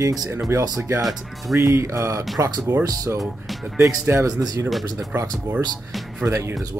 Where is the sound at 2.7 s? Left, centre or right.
Right.